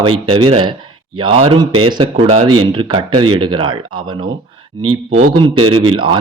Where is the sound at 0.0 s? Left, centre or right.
Centre.